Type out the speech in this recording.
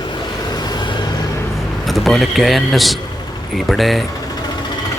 അതുപോലെ KNS ഇവിടെ.